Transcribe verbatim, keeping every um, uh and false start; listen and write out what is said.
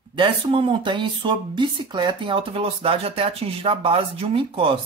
Desce uma montanha em sua bicicleta em alta velocidade até atingir a base de uma encosta.